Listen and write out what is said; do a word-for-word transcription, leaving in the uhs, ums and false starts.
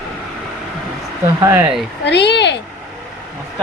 मस्त आहे. अरे. मस्त.